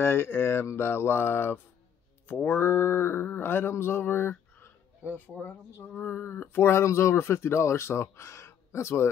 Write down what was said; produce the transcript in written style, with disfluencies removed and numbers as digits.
And four items over $50. So that's what.